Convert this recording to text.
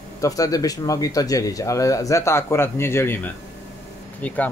To wtedy byśmy mogli to dzielić, ale zeta akurat nie dzielimy. Klikamy.